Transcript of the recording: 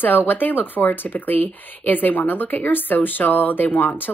So what they look for typically is they want to look at your social, they want to